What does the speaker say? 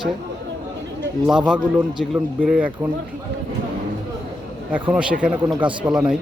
লাভাগুলো যেগুলো বেড়ে এখনও সেখানে কোনো গাছপালা নাই।